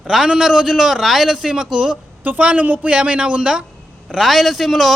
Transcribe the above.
రానున్న రోజుల్లో రాయలసీమకు తుఫాను ముప్పు ఏమైనా ఉందా? రాయలసీమలో